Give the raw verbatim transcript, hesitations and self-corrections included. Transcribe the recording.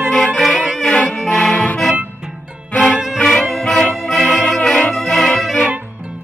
(no speech)